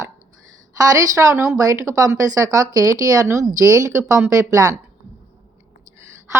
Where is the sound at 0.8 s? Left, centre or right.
Right.